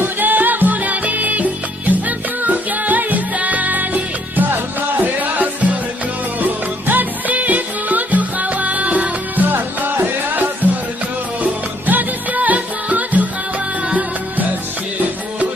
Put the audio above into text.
ولا مولاني يفهمتو كايساني. الله يا اسمر اللون، هادشي فوت الخوا. الله يا اسمر اللون، هادشي فوت الخوا. هادشي.